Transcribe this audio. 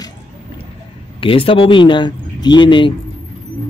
Que esta bobina tiene